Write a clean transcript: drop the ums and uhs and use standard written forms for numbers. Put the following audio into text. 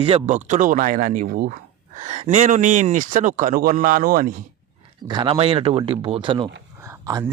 నిజ భక్తుడు నాయనా నీవు, నేను నీ నిష్టను కనుగొన్నాను అని ఘనమైనటువంటి బోధను.